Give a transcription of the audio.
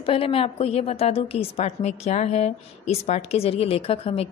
पहले मैं आपको ये बता दूं कि इस पाठ में क्या है, इस पाठ के जरिए लेखक हमें।